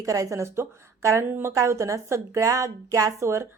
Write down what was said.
करायचा नसतो, कारण मग काय होतं ना, सगळ्या गॅसवर.